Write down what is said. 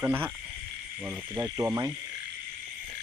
กันนะฮะ ว่าเราจะได้ตัวไหม